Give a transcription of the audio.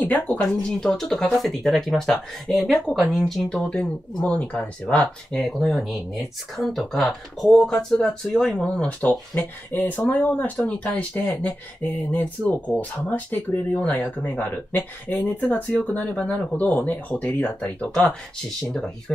白虎加人参湯、ちょっと書かせていただきました。白虎加人参湯というものに関しては、このように熱感とか口渇が強いものの人、ね、そのような人に対して、ね、熱をこう冷ましてくれるような役目がある。ね、熱が強くなればなるほど、ね、ほてりだったりとか、湿疹とか皮膚